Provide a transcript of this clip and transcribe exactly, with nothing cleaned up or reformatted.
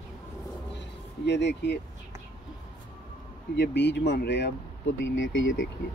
ये देखिए, ये बीज बन रहे हैं अब पुदीने के। ये देखिए।